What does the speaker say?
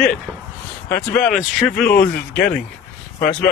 That's about as trivial as it's getting. That's about.